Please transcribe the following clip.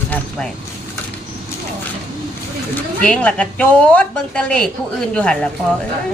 พับไว้ เก่งแล้วก็โจดเบิ่งแต่เลขผู้อื่นอยู่หั่นล่ะพ่อเอ้